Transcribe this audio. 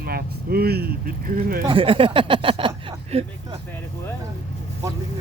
มาเฮ้ยปิดคืนเลย ไม่กินกาแฟเลยกูเอ้ย คนลิง